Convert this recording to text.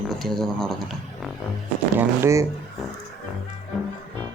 ഇതൊക്കെ നടക്കട്ടെ. രണ്ട്.